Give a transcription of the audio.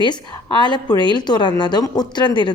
ആലപ്പുഴയിൽ തുറന്നതും ഉത്രം.